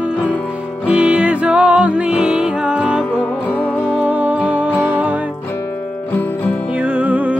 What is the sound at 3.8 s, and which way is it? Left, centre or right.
Music, right.